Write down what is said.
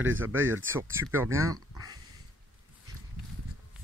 Les abeilles, elles sortent super bien.